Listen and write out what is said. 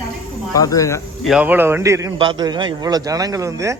பார்த்துக்கங்க எவ்வளோ வண்டி இருக்குன்னு பார்த்துக்கங்க. இவ்வளோ ஜனங்கள் வந்து.